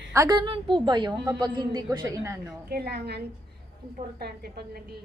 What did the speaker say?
Ah, ganun po ba yun? Kapag hindi ko siya inano? Kailangan, importante pag.